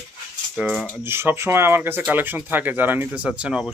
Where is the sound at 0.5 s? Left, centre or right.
Centre.